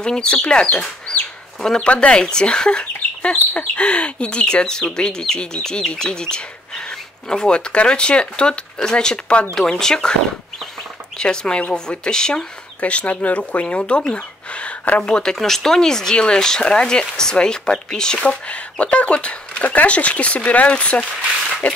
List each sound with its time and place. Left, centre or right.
0.0 s speech: centre
1.9 s speech: left
9.6 s speech: centre
11.1 s speech: centre
12.8 s speech: left
15.0 s speech: centre
15.3 s speech: centre
18.2 s speech: left